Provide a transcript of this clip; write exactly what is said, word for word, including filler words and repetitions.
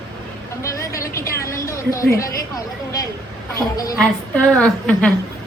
बघा त्याला किती आनंद होतो, तुला काही खायला उडेल. असत.